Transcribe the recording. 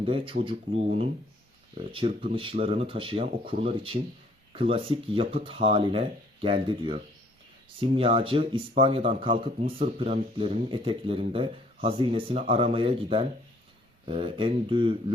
Çocukluğunun çırpınışlarını taşıyan okurlar için klasik yapıt haline geldi diyor. Simyacı İspanya'dan kalkıp Mısır piramitlerinin eteklerinde hazinesini aramaya giden Endülüs'lü.